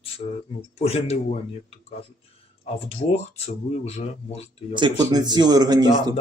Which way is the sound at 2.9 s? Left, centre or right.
Left.